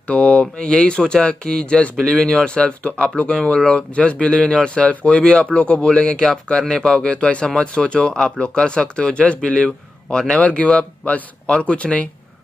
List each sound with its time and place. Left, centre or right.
0.0 s speech: left
10.4 s speech: left